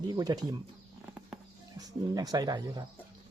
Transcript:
ดีกว่าจะทิ่ม ยังใส่ได้อยู่ครับ